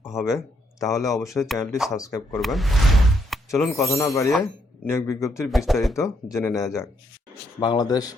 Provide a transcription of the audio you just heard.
হবে, তাহলে অবশ্যই চ্যানেলটি সাবস্ক্রাইব করবেন। চলুন কথা না বাড়িয়ে নিয়োগ বিজ্ঞপ্তির বিস্তারিত জেনে নেওয়া যাক। বাংলাদেশ।